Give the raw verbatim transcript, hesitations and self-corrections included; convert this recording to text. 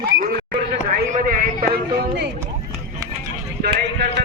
थोडंसं घाईमध्ये आहेत, परंतु चढाई करतात.